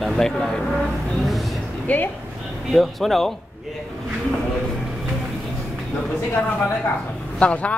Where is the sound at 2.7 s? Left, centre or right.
Centre.